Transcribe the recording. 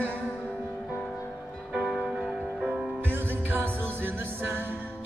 Building castles in the sand.